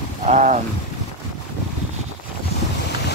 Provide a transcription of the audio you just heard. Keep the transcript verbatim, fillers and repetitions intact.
Um.